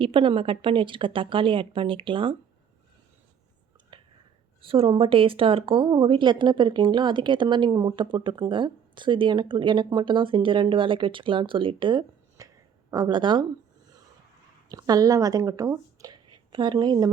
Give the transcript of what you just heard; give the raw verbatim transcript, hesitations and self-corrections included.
இப்போ நம்ம கட் பண்ணி வச்சுருக்க தக்காளி ஆட் பண்ணிக்கலாம். ஸோ ரொம்ப டேஸ்ட்டாக இருக்கும். உங்கள் வீட்டில் எத்தனை பேர் இருக்கீங்களோ அதுக்கேற்ற மாதிரி நீங்கள் முட்டை போட்டுக்குங்க. ஸோ இது எனக்கு எனக்கு மட்டும் தான் செஞ்சு ரெண்டு வேளைக்கு வச்சுக்கலான்னு சொல்லிட்டு அவ்வளோதான். நல்லா வதங்கட்டும். பாருங்கள், இந்த.